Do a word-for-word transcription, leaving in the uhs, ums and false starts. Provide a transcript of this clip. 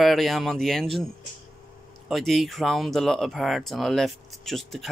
I am on the engine. I decrowned a lot of parts and I left just the